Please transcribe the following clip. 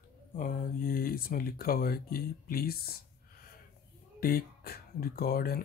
और ये इसमें लिखा हुआ है कि please take record and.